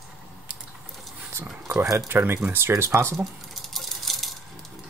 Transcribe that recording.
So go ahead, try to make them as straight as possible.